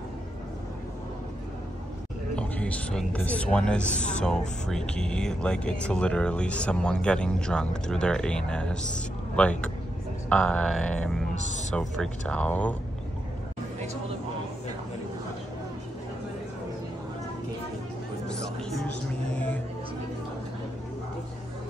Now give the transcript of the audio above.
Okay, so this one is so freaky. Like, it's literally someone getting drunk through their anus. Like, I'm so freaked out. Excuse me.